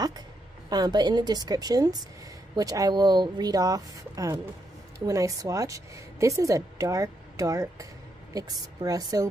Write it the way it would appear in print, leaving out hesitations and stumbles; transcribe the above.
But in the descriptions, which I will read off when I swatch, this is a dark, dark espresso.